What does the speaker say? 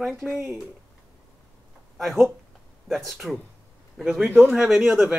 Frankly, I hope that's true, because we don't have any other